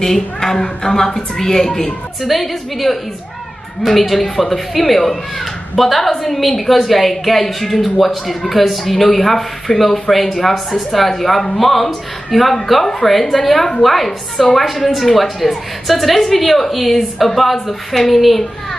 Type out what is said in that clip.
And I'm happy to be here again. Today this video is majorly for the female, but that doesn't mean because you are a guy you shouldn't watch this, because you know you have female friends, you have sisters, you have moms, you have girlfriends, and you have wives, so why shouldn't you watch this? So today's video is about the feminine.